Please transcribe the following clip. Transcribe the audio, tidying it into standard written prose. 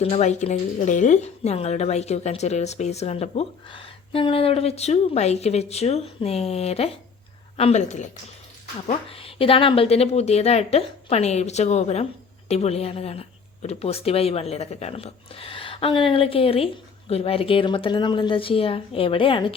ബൈക്കിന് ഇടയിൽ ഞങ്ങളുടെ ബൈക്ക് വെക്കാൻ ചെറിയൊരു സ്പേസ് കണ്ടപ്പോൾ ഞങ്ങളതവിടെ വെച്ചു, ബൈക്ക് വെച്ചു, നേരെ അമ്പലത്തിലേക്ക്. അപ്പോൾ ഇതാണ് അമ്പലത്തിന്റെ പുതിയതായിട്ട് പണി കഴിപ്പിച്ച ഗോപുരം. അടിപൊളിയാണ് കാണാൻ, ഒരു പോസിറ്റീവ് വൈബാണല്ലേ ഇതൊക്കെ കാണുമ്പോൾ. അങ്ങനെ ഞങ്ങൾ കയറി. ഗുരുവായൂർ കയറുമ്പോൾ തന്നെ നമ്മളെന്താ ചെയ്യുക, എവിടെയാണ്